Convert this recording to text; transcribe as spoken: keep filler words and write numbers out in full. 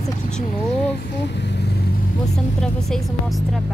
Aqui de novo, mostrando pra vocês o nosso trabalho.